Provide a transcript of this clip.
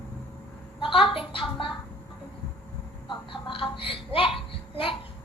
แล้วก็เป็นธรรมะเป็น ของธรรมะครับ และ